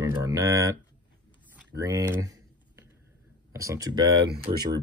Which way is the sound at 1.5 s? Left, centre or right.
Centre.